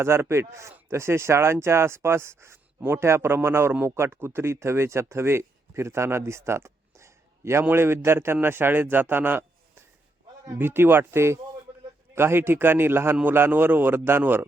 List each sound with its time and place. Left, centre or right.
0.0 s a man's voice: right
10.6 s speech: right